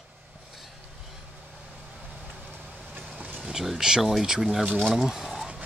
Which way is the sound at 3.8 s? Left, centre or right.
Centre.